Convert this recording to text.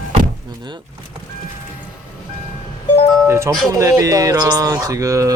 그러면은 네, 정품 내비랑 지금.